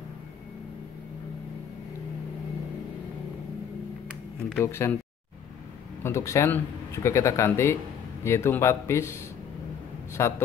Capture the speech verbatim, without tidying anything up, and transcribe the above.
Untuk sen untuk sen juga kita ganti, yaitu empat piece, satu.